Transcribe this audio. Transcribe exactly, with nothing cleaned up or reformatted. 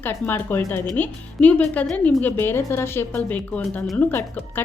Cut ಮಾಡ್ಕೊಳ್ತಾ ಇದ್ದೀನಿ. ನೀವು ಬೇಕಾದರೆ ನಿಮಗೆ ಬೇರೆ ಥರ ಶೇಪಲ್ಲಿ ಬೇಕು ಅಂತಂದ್ರೂ ಕಟ್ ಕಟ್.